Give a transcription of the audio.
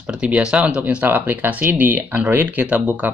Seperti biasa untuk install aplikasi di Android, kita buka